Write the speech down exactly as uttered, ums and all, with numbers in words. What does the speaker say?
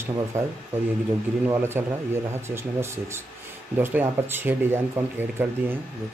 Number five और ये जो ग्रीन वाला चल रहा है ये रहा chest number six. दोस्तों यहाँ पर छः डिज़ाइन को हम ऐड कर दिए हैं।